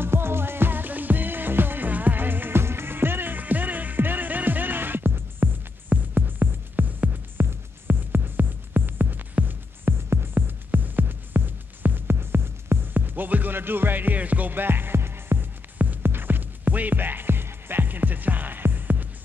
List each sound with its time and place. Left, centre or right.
0.0 s music: right